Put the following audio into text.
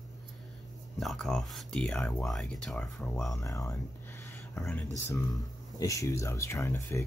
Knockoff DIY guitar for a while now, and I ran into some issues I was trying to fix.